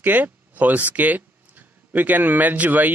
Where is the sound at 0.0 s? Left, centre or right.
Right.